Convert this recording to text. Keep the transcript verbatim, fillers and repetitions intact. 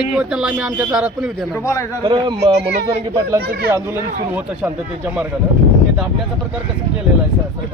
किंवा त्यांना आम्ही आमच्या दारात पण येऊ देणार नाही. तर म- मनोज जरांगे पाटलांचं जे आंदोलन सुरू होतं शांततेच्या मार्गानं, ते दाबण्याचा प्रकार कसं केलेला आहे सर?